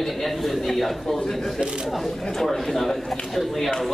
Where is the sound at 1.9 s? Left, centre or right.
Centre.